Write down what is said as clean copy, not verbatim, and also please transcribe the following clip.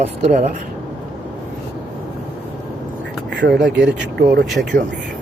Bastırarak şöyle geri doğru çekiyorsunuz.